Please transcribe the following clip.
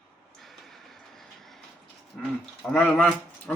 เอามา เอามา